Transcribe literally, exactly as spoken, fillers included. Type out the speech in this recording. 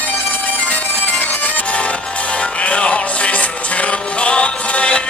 Well, the horses so too, 'cause I